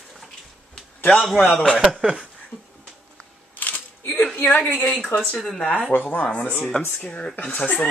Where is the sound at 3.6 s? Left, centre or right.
Left.